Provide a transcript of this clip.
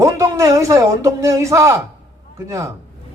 온 동네 의사야, 온 동네 의사. 그냥.